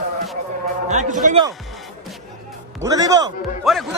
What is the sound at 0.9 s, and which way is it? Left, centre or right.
Speech, right.